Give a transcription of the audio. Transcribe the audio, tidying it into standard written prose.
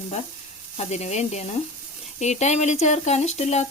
അതിന് വേണ്ടിയാണ്. ഈ ടൈമിൽ ചേർക്കാൻ ഇഷ്ടമില്ലാത്ത.